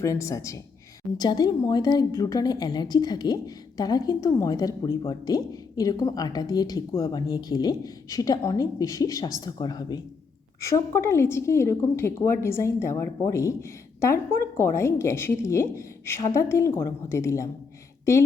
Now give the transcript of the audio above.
Difference আছে। যাদের ময়দার গ্লুটেনে অ্যালার্জি থাকে তারা কিন্তু ময়দার পরিবর্তে এরকম আটা দিয়ে ঠেকুয়া বানিয়ে খেলে সেটা অনেক বেশি স্বাস্থ্যকর হবে। সবকটা লেচিকে এরকম ঠেকুয়ার ডিজাইন দেওয়ার পরেই তারপর কড়াই গ্যাসে দিয়ে সাদা তেল গরম হতে দিলাম। তেল।